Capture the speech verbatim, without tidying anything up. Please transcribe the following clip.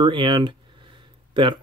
And that